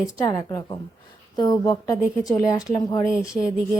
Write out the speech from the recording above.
টেস্টটা আর এক রকম। তো বকটা দেখে চলে আসলাম ঘরে, এসে এদিকে।